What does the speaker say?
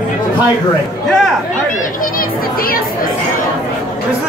Hydrate. Yeah, hydrate. He needs to dance this. This is